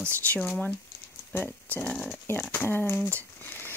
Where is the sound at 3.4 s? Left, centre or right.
Left.